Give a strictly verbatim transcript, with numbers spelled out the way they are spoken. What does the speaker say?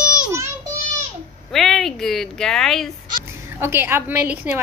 Very good guys. Okay, अब मैं लिखने।